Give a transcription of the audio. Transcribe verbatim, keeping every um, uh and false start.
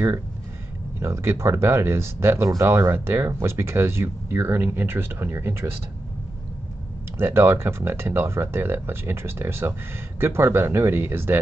You're, you know, the good part about it is that little dollar right there was because you, you're earning interest on your interest. That dollar come from that ten dollars right there, that much interest there. So good part about annuity is that.